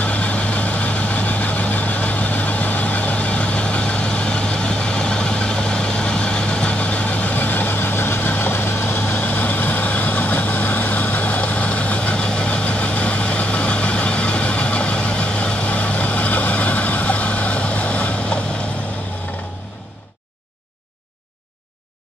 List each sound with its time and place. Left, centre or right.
0.0 s vehicle: left